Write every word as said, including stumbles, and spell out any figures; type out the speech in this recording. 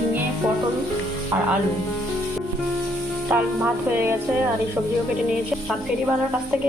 ঝিঙে, পটল আর আলু। ডাল ভাত হয়ে গেছে, আর এই সবজিও কেটে নিয়েছে। আর ফেরিওয়ালার কাছ থেকে।